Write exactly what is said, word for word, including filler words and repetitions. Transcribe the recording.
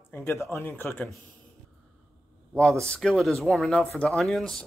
and get the onion cooking. While the skillet is warming up for the onions,